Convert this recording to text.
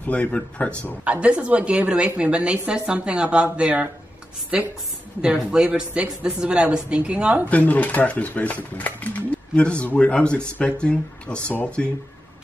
Flavored pretzel. This is what gave it away for me. When they said something about their sticks, their flavored sticks, this is what I was thinking of. Thin little crackers, basically. Yeah, this is weird. I was expecting a salty